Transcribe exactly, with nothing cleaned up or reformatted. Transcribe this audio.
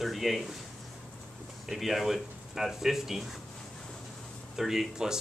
thirty-eight. Maybe I would add fifty. thirty-eight plus